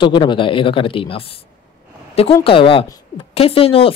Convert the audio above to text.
トグラムが描かれています。で、今回は、形成の